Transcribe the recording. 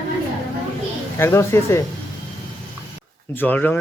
একদম শেষে। জল রঙের।